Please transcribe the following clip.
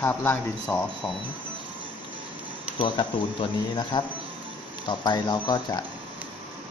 ภาพร่างดินสอของ ตัวการ์ตูนตัวนี้นะครับ ต่อไปเราก็จะ